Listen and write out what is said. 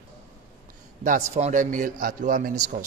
That's 400 mil at lower meniscus.